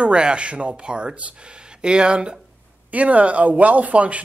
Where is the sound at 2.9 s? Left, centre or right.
Right.